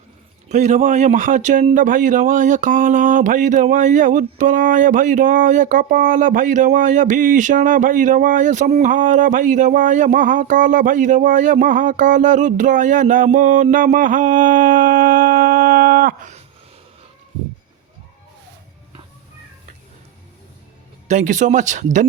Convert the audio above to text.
ಭೈರವಾಯ ಮಹಾಚಂಡ ಭೈರವಾಯ ಕಾಲ ಭೈರವಾಯ ಉತ್ಪನಾಯ ಭೈರವಾಯ ಕಪಾಲ ಭೈರವಾಯ ಭೀಷಣ ಭೈರವಾಯ ಸಂಹಾರ ಭೈರವಾಯ ಮಹಾಕಾಲ ಭೈರವಾಯ ಮಹಾಕಾಲ ರುದ್ರಾಯ ನಮೋ ನಮಃ. Thank you so much. Dhanya.